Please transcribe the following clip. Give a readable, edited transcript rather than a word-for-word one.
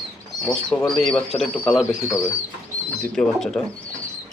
Most probably এই বাচ্চাটা একটু কালার বেশি পাবে, দ্বিতীয় বাচ্চাটা।